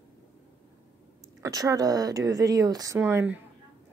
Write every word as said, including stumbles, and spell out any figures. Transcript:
I'll try to do a video with slime.